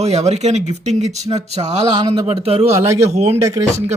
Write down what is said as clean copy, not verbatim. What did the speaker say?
ఎవరికైనా గిఫ్టింగ్ ఇచ్చినా చాలా ఆనందపడతారు. అలాగే హోమ్ డెకరేషన్ గా.